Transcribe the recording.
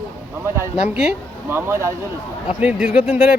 নাম কি? মোহাম্মদ আজিজুল ইসলাম। আপনি দীর্ঘদিন ধরে।